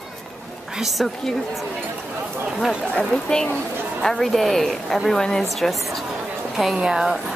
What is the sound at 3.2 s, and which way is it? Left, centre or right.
A woman's voice, centre.